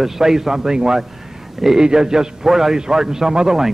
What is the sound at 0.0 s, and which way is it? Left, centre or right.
Speech, centre.